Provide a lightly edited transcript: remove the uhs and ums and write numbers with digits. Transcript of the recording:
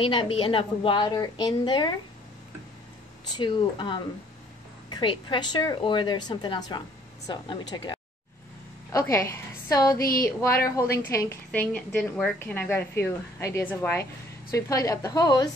May not be enough water in there to create pressure, or there's something else wrong. So let me check it out. Okay, so the water holding tank thing didn't work, and I've got a few ideas of why. So we plugged up the hose.